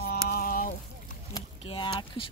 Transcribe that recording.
Wow.